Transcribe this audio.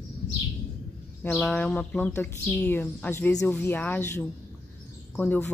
Ela é uma planta que às vezes eu viajo, quando eu